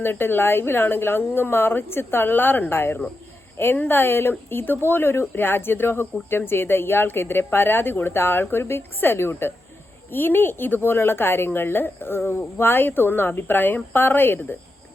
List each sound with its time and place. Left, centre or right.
0.0 s speech: left